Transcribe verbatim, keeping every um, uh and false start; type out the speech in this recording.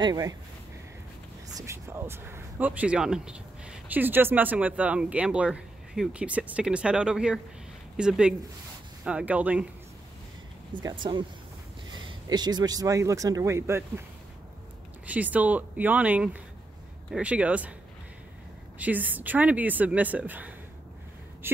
Anyway, let's see if she follows. Oh, she's yawning. She's just messing with um, Gambler, who keeps sticking his head out over here. He's a big uh, gelding. He's got some issues, which is why he looks underweight, but she's still yawning. There she goes. She's trying to be submissive.